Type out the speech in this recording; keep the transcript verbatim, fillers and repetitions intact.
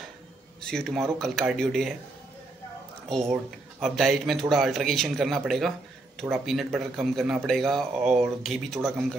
See you tomorrow. कल cardio day है और अब डाइट में थोड़ा अल्टरकेशन करना पड़ेगा, थोड़ा पीनट बटर कम करना पड़ेगा और घी भी थोड़ा कम करना।